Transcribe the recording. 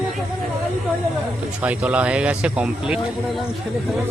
তো 6 তলা হয়ে গেছে কমপ্লিট।